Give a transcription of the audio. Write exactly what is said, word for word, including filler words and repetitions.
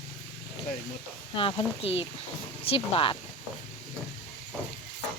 ได้หมด ห้าพันกีบสิบบาท.